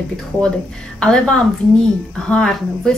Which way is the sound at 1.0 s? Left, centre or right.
Centre.